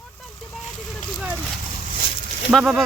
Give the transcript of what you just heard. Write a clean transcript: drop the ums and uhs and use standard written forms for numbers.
बाबा.